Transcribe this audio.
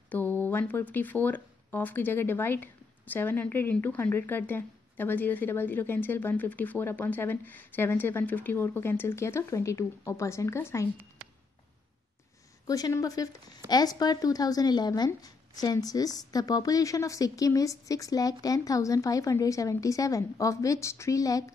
तो 154 ऑफ की जगह डिवाइड 700 इंटू 100 करते हैं। 00 से 00 cancel, 154 upon 7, 7 से 154 को कैंसिल किया तो 22 और परसेंट का sign. Question number fifth, as per 2011 census, the population of Sikkim is 6,10,577, of which 3 lakh.